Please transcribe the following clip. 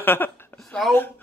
So.